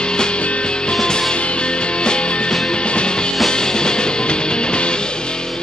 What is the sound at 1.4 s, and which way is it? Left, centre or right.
Music, left.